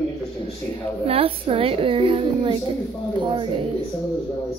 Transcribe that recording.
Last night we were having like a party.